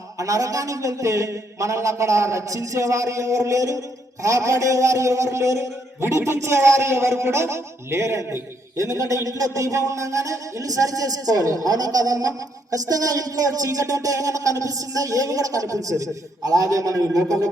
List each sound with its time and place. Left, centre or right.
0.2 s a man's voice: right